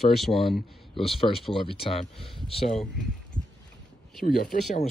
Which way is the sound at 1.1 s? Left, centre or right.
Left.